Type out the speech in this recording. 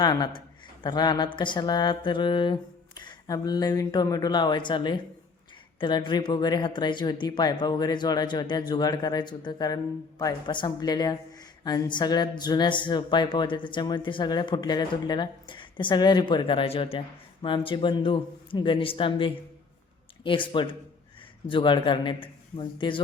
रानात. तर रानात कशाला, तर आपलं नवीन टोमॅटो लावायचं चालू आहे. त्याला ड्रीप वगैरे हातरायची होती, पायपा वगैरे जोडायच्या होत्या, जुगाड करायचं होतं, कारण पायपा संपलेल्या आणि सगळ्यात जुन्या पायपा होत्या, त्याच्यामुळे ते सगळ्या फुटलेल्या तुटलेल्या ते सगळ्या रिपेअर करायच्या होत्या. मग आमचे बंधू गणेश तांबे एक्सपर्ट जुगाड करण्यात, मग ते.